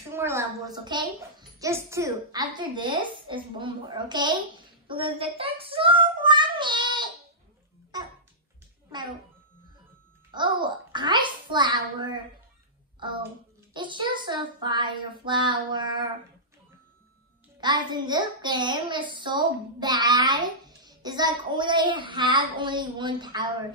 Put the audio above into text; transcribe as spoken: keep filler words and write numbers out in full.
Two more levels, okay? Just two. After this is one more, okay? Because it takes so long. Oh, oh, ice flower. Oh, it's just a fire flower. Guys, in this game, it's so bad. It's like only have only one tower.